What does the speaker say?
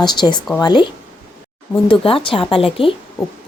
Wash చేసుకోవాలి. ముందుగా చేపలకి ఉప్పు.